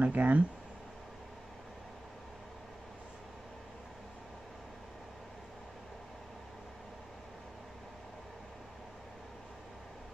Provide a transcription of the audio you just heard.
Again.